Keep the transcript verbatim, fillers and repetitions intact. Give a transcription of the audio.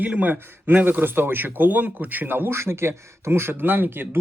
Фільми, не використовуючи колонку чи навушники, тому що динаміки дуже.